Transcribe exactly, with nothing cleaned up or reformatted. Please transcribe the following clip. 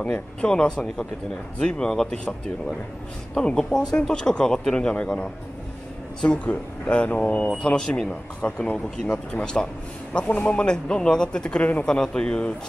ね、今日の朝にかけてね、随分上がってきたっていうのがね、多分ごパーセント近く上がってるんじゃないかな。すごく、あのー、楽しみな価格の動きになってきました。まあ、このままね、どんどん上がってってくれるのかなという期